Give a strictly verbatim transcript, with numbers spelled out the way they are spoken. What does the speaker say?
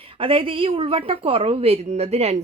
അതായത് ഈ ഉൾവട്ടം കുറവ് വരുന്നതിനനുസരിച്ച്.